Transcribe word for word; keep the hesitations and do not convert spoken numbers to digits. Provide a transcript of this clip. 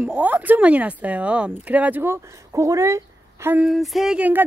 엄청 많이 났어요. 그래가지고 그거를 한 세 개인가.